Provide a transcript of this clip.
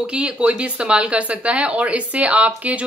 कि कोई भी इस्तेमाल कर सकता है और इससे आपके जो